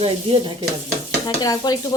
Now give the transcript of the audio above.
দিয়ে ঢেকে রাখবো। ঢেকে রাখবো একটু।